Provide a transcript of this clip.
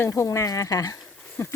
บิ่งทุ่งนาค่ะ